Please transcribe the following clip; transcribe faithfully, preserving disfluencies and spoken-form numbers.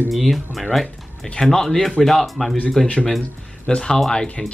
Me on my right. I cannot live without my musical instruments. That's how I can.